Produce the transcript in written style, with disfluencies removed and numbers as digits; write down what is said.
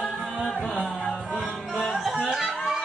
Ba, ba, ba.